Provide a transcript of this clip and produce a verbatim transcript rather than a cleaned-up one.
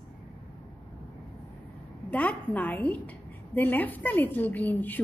That night, they left the little green shoe.